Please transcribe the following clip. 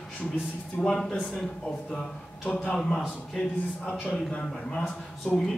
should be 61% of the total mass, okay? This is actually done by mass. So we need